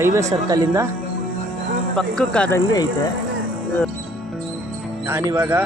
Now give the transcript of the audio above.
Highway ಸರ್ಕಲಿಂದ ಪಕ್ಕಕ್ಕಾದಂಗೆ ಐತೆ. ನಾನಿವಾಗ.